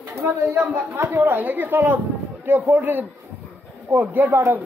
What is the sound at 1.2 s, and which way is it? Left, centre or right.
Speech, right.